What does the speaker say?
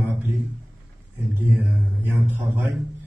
M'a appelé, il me dit, il y a un travail.